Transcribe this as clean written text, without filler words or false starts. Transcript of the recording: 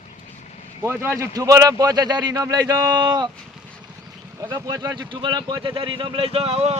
પાંચ વાર જુઠ્ઠું બોલો, 5000 ઇનામ લઈ જાઓ. કાકા, પાંચ વાર જુઠ્ઠું બોલો, 5000 ઇનામ લઈ જાઓ. આવો.